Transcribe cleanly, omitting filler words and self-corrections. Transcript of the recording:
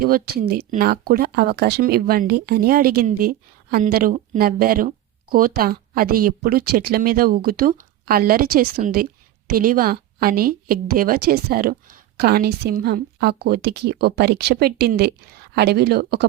వచ్చింది, నాకు కూడా అవకాశం ఇవ్వండి అని అడిగింది. అందరూ నవ్వారు. కోత అది ఎప్పుడూ చెట్ల మీద ఊగుతూ అల్లరి చేస్తుంది, తెలివా అని ఎద్దేవా చేశారు. కానీ సింహం ఆ కోతికి ఓ పరీక్ష పెట్టింది. అడవిలో ఒక